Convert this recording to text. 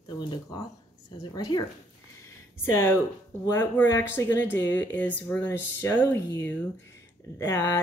The window cloth says it right here. So what we're actually going to do is we're going to show you that.